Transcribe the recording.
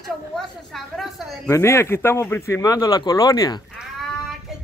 Jugoso, sabroso, delicioso. Vení, aquí estamos filmando la colonia. Ah, qué